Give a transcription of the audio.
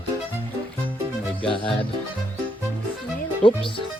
Oh my God. Oops.